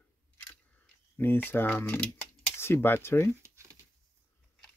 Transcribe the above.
Need some C battery.